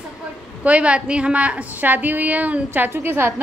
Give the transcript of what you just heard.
कोई बात नहीं, हम शादी हुई है उन चाचू के साथ ना।